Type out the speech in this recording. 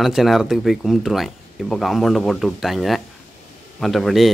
நினச்ச நேரத்துக்கு போய் கும்பிட்டுருவாங்க. இப்போ காம்பவுண்டை போட்டு விட்டாங்க. மற்றபடி.